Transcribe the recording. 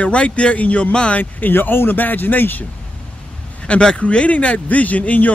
Right there in your mind, in your own imagination. And by creating that vision in your